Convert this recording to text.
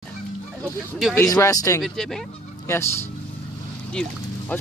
He's resting. Yes. Dude.